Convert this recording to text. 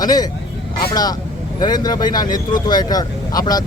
અને આપણા નરેન્દ્રભાઈના નેતૃત્વ હેઠળ આપણા.